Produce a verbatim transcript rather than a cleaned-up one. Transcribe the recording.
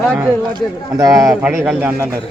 அந்த பழைய காலனி அண்ணாண்ட இருக்கு.